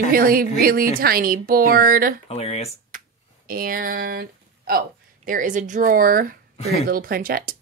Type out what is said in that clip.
Really, really tiny board. Hilarious. And, oh, there is a drawer for your little planchette.